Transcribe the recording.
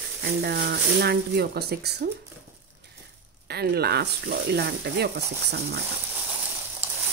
And ఇలాంటివి ఒక 6, and లాస్ట్లో ఇలాంటివి ఒక 6 అనమాట.